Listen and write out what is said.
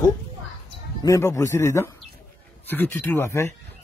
Même pas brosser les dents. Ce que tu trouves à faire.